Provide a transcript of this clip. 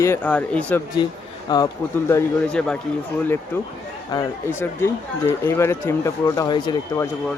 আর এইসব যে পুতুল তৈরি করেছে, বাকি ফুল একটু, আর এইসব দিয়েই যে এইবারে থিমটা পুরোটা হয়েছে, দেখতে পাচ্ছ পুরো।